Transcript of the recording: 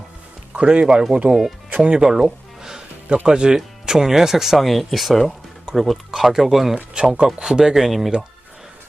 그레이 말고도 종류별로 몇 가지 종류의 색상이 있어요. 그리고 가격은 정가 900엔입니다.